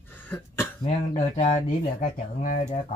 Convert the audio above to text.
Miền đợt đi là cái chợ.